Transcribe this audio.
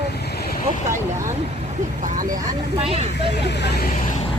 อกไก่เหลืออัน พริกป๋าเหลืออัน น้ำพริก